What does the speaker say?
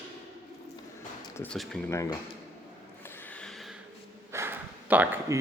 To jest coś pięknego. Tak, i